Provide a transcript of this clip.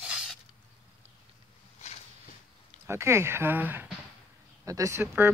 Okay, let this sit for a